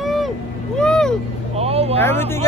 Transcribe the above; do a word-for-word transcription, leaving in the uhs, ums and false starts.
Woo! Oh, wow. Everything.